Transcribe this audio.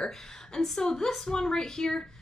And so this one right here,